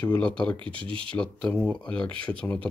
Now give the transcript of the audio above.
Latarki 30 lat temu, a jak świecą latarki.